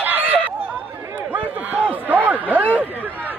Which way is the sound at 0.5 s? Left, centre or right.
Right.